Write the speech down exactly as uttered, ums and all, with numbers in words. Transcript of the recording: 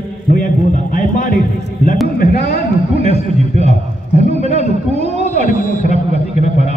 नुया गोला आयमा रे लड्डू मेहना नुकु नेस को जीता हलू मेना नुकु तो अड़ी खराब को गति कना।